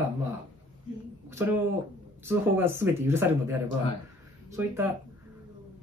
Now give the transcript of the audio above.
まあ、それを通報が全て許されるのであれば、そういった。